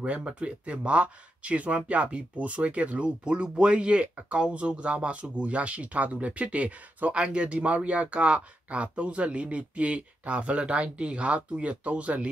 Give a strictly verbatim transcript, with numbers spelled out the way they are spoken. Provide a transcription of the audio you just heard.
Real Madrid အသင်းမှာခြေစွမ်းပြပြီးဗိုလ်စွဲခဲ့သလို ဗိုလ်လုပွဲရဲ့အကောင်းဆုံးကစားသမားဆုကိုရရှိထားသူလည်းဖြစ်တယ်။ဆိုတော့ Angel Di Maria ကဒါသုံးဆယ့်လေးနှစ်ပြည့်ဒါ Valentine Day ကသူ့ရဲ့သုံးဆယ့်လေး